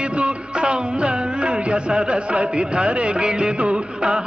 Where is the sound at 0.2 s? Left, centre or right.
Right.